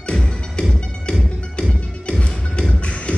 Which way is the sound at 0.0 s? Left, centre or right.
Centre.